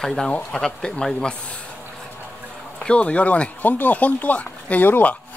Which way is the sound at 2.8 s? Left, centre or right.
Centre.